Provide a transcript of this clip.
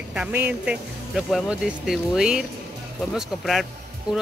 Directamente, lo podemos distribuir, podemos comprar.